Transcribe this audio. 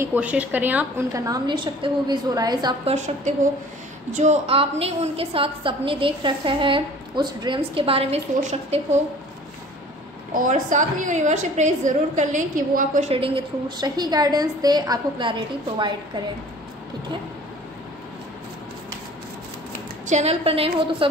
कोशिश करें। आप उनका नाम ले सकते हो, विजुअलाइज आप कर सकते हो, जो आपने उनके साथ सपने देख रखा है उस ड्रीम्स के बारे में सोच सकते हो। और साथ में यूनिवर्स से प्रे ज़रूर कर लें कि वो आपको रीडिंग के थ्रू सही गाइडेंस दे, आपको क्लैरिटी प्रोवाइड करें। ठीक है, चैनल पर नए हो तो सब।